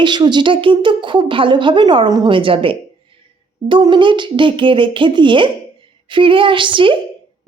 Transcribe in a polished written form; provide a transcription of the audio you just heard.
এই সুজিটা কিন্তু খুব ভালোভাবে নরম হয়ে যাবে। 2 মিনিট ঢেকে রেখে দিয়ে ফিরে আসছি।